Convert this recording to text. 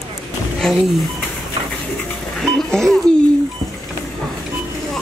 Hey. Hey.